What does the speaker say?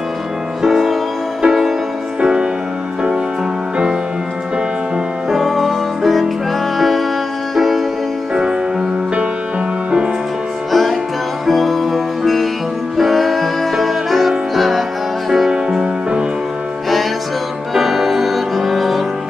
Home, warm and dry, like a homing bird I fly, as a bird on.